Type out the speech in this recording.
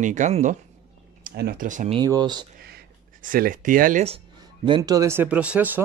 Comunicando a nuestros amigos celestiales dentro de ese proceso.